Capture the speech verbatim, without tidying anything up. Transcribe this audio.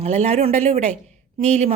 ഞങ്ങളെല്ലാവരും ഉണ്ടല്ലോ ഇവിടെ, നീലിമ.